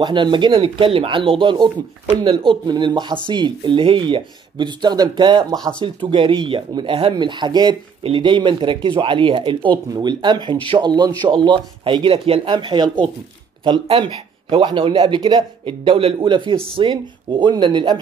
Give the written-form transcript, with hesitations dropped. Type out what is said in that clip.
وإحنا لما جينا نتكلم عن موضوع القطن قلنا القطن من المحاصيل اللي هي بتستخدم كمحاصيل تجارية، ومن اهم الحاجات اللي دايما تركزوا عليها القطن والقمح. ان شاء الله ان شاء الله هيجي لك يا القمح يا القطن. فالقمح هو إحنا قلنا قبل كده الدولة الأولى فيه الصين، وقلنا ان القمح.